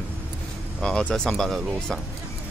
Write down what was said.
然后在上班的路上。